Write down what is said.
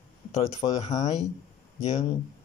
ត្រូវធ្វើហើយយើង។